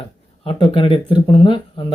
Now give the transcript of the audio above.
auto கண்ணாடியை திருப்பணும்னா அந்த